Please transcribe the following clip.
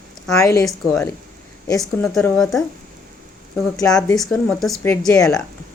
Oil వేసుకోవాలి. వేసుకున్న తర్వాత ఒక క్లాత్ తీసుకొని మొత్తం స్ప్రెడ్ చేయాలి.